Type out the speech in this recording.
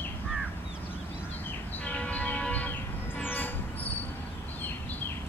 (no speech)